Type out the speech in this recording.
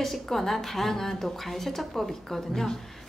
씻거나 다양한 또 과일 세척법이 있거든요.